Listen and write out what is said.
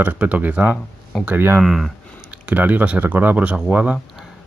De respeto quizá, o querían que la liga se recordara por esa jugada.